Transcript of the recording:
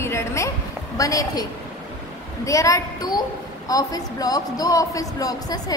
Period में बने थे। There are two office blocks, दो ऑफिस ब्लॉक्स हैं।